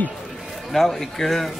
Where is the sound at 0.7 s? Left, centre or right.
Centre.